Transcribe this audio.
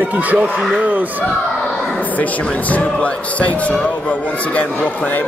Making sure she knows. Fisherman suplex takes her over once again. Brooklyn able.